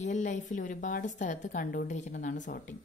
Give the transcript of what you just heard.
Real ലൈഫിൽ ഒരുപാട് സ്ഥലത്ത് കണ്ടുകൊണ്ടിരിക്കുന്നതാണ് സോർട്ടിംഗ്.